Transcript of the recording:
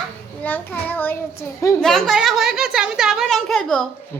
রং খেলা হয়ে গেছে। রং খেলা হয়ে গেছে, আমি তো আবার রং খেলবো।